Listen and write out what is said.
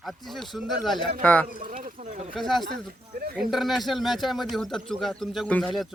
अतिशय सुंदर झाल्या. पण कसं असतं, इंटरनॅशनल मॅचामध्ये होतात चुका, तुमच्याकडून झाल्या.